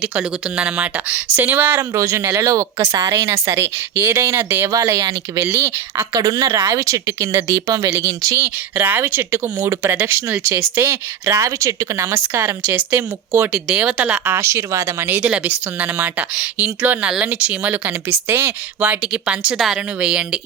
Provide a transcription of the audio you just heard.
కలుగుతుందన్నమాట. శనివారం రోజు నెలలో ఒక్కసారైనా సరే ఏదైనా దేవాలయానికి వెళ్ళి అక్కడున్న రావి చెట్టు కింద దీపం వెలిగించి రావి చెట్టుకు 3 ప్రదక్షిణలు చేస్తే, రావి చెట్టుకు నమస్కారం చేస్తే ముక్కోటి దేవతల ఆశీర్వాదం అనేది లభిస్తుందన్నమాట. ఇంట్లో నల్లని చీమలు కనిపిస్తే వాటికి పంచదారను వేయండి.